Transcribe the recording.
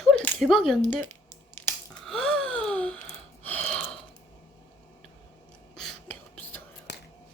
소리가 대박이었는데. 무슨 게 없어요.